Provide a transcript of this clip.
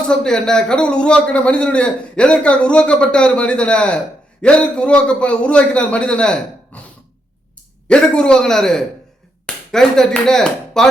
Concept என்ன? கடவுள் உருவாக்கின மனிதனுடைய எதற்காக உருவாக்கப்பட்டார் மனிதனை? எதற்கு உருவாக்கினார் மனிதனை? எதுக்கு உருவாக்கினாரு? கை தட்டின.